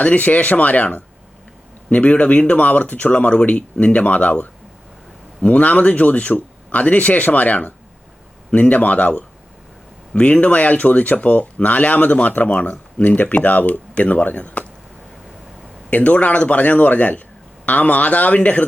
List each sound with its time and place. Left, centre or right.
0.0 s speech: left
15.9 s speech: left